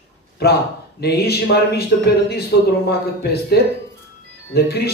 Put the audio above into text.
Pra, ne ishim armiq të Perëndisë, thotë Romakët 5:8, dhe Krishti.